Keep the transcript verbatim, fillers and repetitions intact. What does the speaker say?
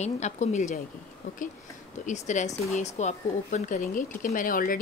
आपको मिल जाएगी। ओके, तो इस तरह से ये इसको आपको ओपन करेंगे, ठीक है। मैंने ऑलरेडी।